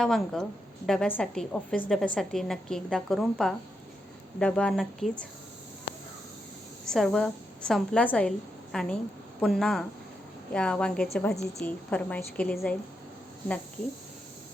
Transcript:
वांगं डब्यासाठी, ऑफिस डब्यासाठी नक्की एकदा करून पहा. डबा नक्कीच सर्व संपला जाईल आणि पुन्हा या वांग्याच्या भाजीची फरमाईश केली जाईल नक्की.